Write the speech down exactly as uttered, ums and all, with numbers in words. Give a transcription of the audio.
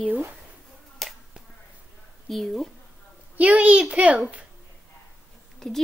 U. U. You eat poop. Did you?